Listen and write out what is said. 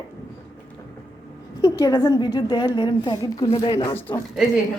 কেটে যেন ভিডিও দেয়, এরম প্যাকেট খুলে দেয় নষ্ট। এই যে।